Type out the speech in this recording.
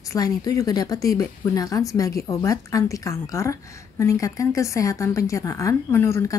Selain itu juga dapat digunakan sebagai obat anti kanker, meningkatkan kesehatan pencernaan, menurunkan